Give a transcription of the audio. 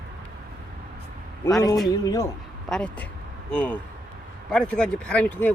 올려놓은 이유는요. 파레트. 파레트가 이제 바람이 통해.